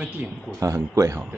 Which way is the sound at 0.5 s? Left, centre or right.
Right.